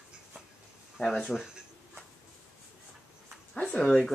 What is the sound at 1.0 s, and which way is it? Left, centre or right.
Speech, centre.